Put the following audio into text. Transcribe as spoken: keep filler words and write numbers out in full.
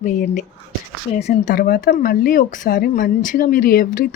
వేయండి. వేసిన తర్వాత మళ్ళీ ఒకసారి మంచిగా మీరు ఎవ్రీ.